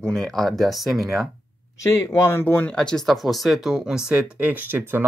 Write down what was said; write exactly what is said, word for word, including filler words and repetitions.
Bune de asemenea. Și, oameni buni, acesta a fost setul, un set excepțional.